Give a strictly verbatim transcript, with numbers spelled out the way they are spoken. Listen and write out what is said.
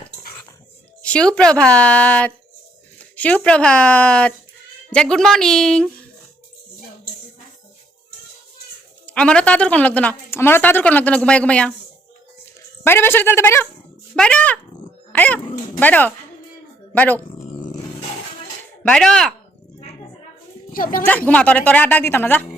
সুপ্রভাত, সুপ্রভাত Jack, good morning. আমারও তাদর কোন লাগতো না, আমারও তাদর কোন লাগতো না। ঘুমাইয়া ঘুমাইয়া বাইরে বেসরে চলতে, বাইরে বাইরে আয়া, বাইরে বাইরে বাইরে যা ঘুমা। তরে তরে আর ডাক দিতাম না, যা।